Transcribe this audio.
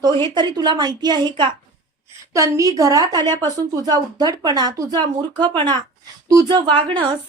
हे तरी तुला माहिती आहे का? तन्वी, घरात आल्यापासून तुझा उद्धटपणा, तुझा मूर्खपणा, तुझं वागणं.